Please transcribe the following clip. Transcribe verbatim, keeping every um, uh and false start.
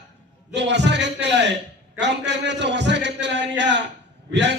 जो वसा घेतलेला आहे, काम करण्याचा वसा घेतलेला आहे आणि या विधान.